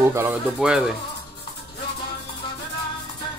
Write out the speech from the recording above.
Busca lo que tú puedes.